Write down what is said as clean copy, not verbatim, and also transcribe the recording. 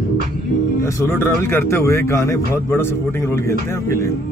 यार solo travel करते हुए गाने बहुत बड़ा सपोर्टिंग रोल खेलते हैं आपके लिए।